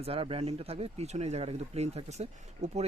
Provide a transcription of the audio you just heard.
যারা ব্র্যান্ডিংটা থাকবে, পিছনে এই জায়গাটা কিন্তু প্লেন থাকতেছে, উপরে।